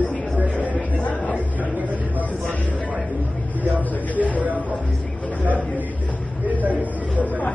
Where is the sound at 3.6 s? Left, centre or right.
Right.